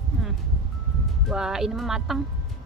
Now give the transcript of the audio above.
Wah, ini mah matang.